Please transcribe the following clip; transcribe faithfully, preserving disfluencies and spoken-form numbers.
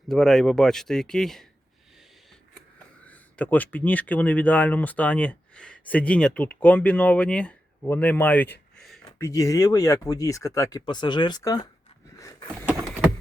Дверей ви бачите який. Також підніжки вони в ідеальному стані. Сидіння тут комбіновані. Вони мають підігріви, як водійська, так і пасажирська.